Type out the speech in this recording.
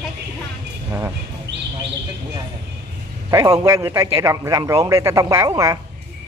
Thấy hôm qua người ta chạy rầm rộn đây, ta thông báo mà.